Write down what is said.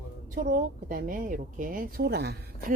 초록, 그 다음에 이렇게 소라.